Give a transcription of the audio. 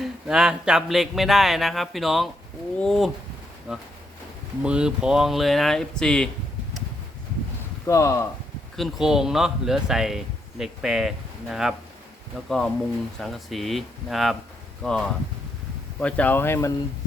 นะจับเหล็กไม่ได้นะครับ พี่น้องโอ้เนาะ มือพองเลยนะ FC ก็ขึ้นโครงเนาะเหลือใส่เหล็กแปรนะครับ แล้วก็มุงสังกะสีนะครับ ก็ ว่าจะเอาให้มัน